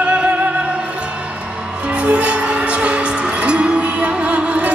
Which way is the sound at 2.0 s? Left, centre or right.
Right.